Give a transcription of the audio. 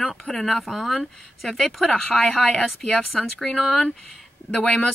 Don't put enough on. So if they put a high, high SPF sunscreen on, the way most